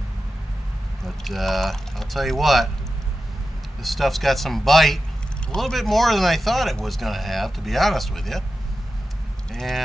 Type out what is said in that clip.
But I'll tell you what, this stuff's got some bite. A little bit more than I thought it was going to have, to be honest with you. And